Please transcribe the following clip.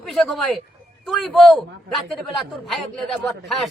অফিসে ঘুমায়, তুই বউ রাতের বেলা তোর ভাইয়ের লেগে মদ খাস।